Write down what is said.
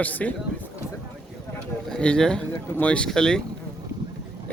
আসছি। এই যে মহেশখালী।